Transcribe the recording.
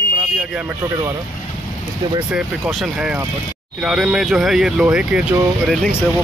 बना दिया गया है मेट्रो के द्वारा, इसकी वजह से प्रिकॉशन है। यहाँ पर किनारे में जो है ये लोहे के जो रेलिंग्स है वो।